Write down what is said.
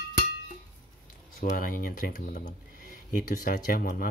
Suaranya nyentring teman-teman. Itu saja, mohon maaf.